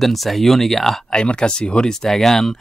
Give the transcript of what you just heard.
Sahyooniga ah ay markaasi hor istaagaan.